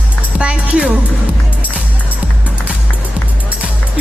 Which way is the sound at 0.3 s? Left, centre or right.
Right.